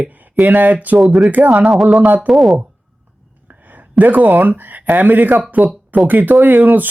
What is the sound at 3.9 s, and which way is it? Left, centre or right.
Speech, right.